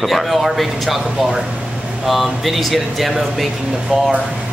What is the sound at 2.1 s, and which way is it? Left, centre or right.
A man's voice, centre.